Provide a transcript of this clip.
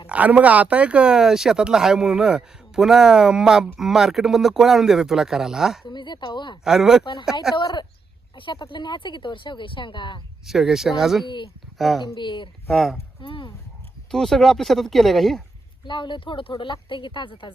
आणि मग आता एक शेतातलं आहे म्हणून पुन्हा मार्केटमधनं कोण आणून देतं तुला करायला? तुम्ही देता हो. आणि मग? पण हाय तवर शेतातलं न्यायचं की तवर शेवगे शेंगा. शेवग्या शेंगा अजून? वांगी, कोथिंबीर. तू सगळं आपल्या शेतात केलंय का ही? लावलं, थोडं थोडं लागतंय की ताजं ताजं.